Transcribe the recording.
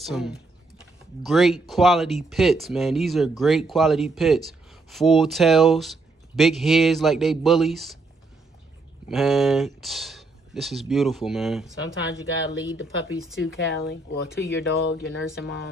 Some great quality pits, man. These are great quality pits. Full tails, big heads like they bullies. Man, this is beautiful, man. Sometimes you got to lead the puppies to Cali or to your dog, your nursing mom.